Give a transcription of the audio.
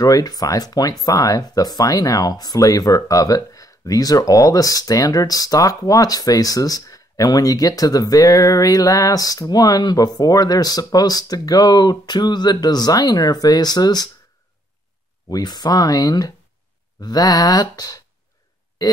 Android 5.5, the Finow flavor of it. These are all the standard stock watch faces. And when you get to the very last one before they're supposed to go to the designer faces, we find that